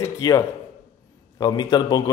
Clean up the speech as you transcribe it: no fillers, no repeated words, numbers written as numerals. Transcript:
Aqui, ó. O Mick tá no pão.